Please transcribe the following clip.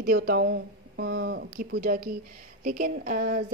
देवताओं की पूजा की। लेकिन।